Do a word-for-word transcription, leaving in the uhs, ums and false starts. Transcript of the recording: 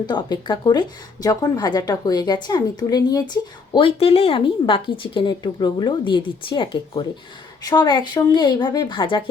অপেক্ষা করে যখন ভাজাটা হয়ে গেছে আমি তুলে নিয়েছি। ওই তেলেই আমি বাকি চিকেনের টুকরোগুলো দিয়ে দিচ্ছি এক এক করে। সব একসঙ্গে এইভাবে ভাজা।